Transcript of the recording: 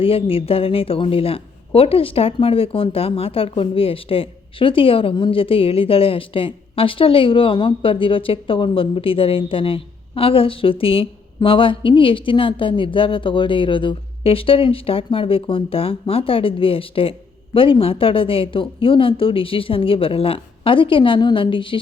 ಸರಿಯಾಗಿ ನಿರ್ಧಾರನೇ ತಗೊಂಡಿಲ್ಲ. Hotel start ಮಾಡಬೇಕು ಅಂತ ಮಾತಾಡ್ಕೊಂಡ್ವಿ ಅಷ್ಟೇ. ಶ್ರುತಿ ಅವ್ರ ಅಮ್ಮನ ಜೊತೆ ಹೇಳಿದಾಳೆ ಅಷ್ಟೇ. ಅಷ್ಟರಲ್ಲೇ ಇವರು ಅಮೌಂಟ್ ಬರ್ದಿರೋ ಚೆಕ್ ತೊಗೊಂಡು ಬಂದ್ಬಿಟ್ಟಿದ್ದಾರೆ ಅಂತಾನೆ. ಆಗ ಶ್ರುತಿ, ಮಾವ ಇನ್ನು ಎಷ್ಟು ದಿನ ಅಂತ ನಿರ್ಧಾರ ತಗೊಳ್ಳದೆ ಇರೋದು? ರೆಸ್ಟೋರೆಂಟ್ ಸ್ಟಾರ್ಟ್ ಮಾಡಬೇಕು ಅಂತ ಮಾತಾಡಿದ್ವಿ ಅಷ್ಟೇ. ಬರೀ ಮಾತಾಡೋದೇ ಆಯಿತು, ಇವನಂತೂ ಡಿಸಿಷನ್ಗೆ ಬರಲ್ಲ. ಅದಕ್ಕೆ ನಾನು ನನ್ನ ಡಿಸಿಷನ್.